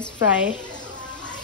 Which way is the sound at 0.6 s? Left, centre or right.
Centre.